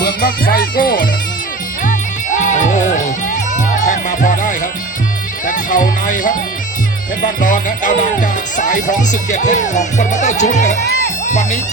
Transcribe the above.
มืองบั้งไฟโก้นะ โอ้ แข้งมาพอได้ครับ แต่เข่าในครับ เพชรบ้านดอนนะดาวดังจากสายของศึกเกียรติเพชรของโปรโมเตอร์ชุดนะ วันนี้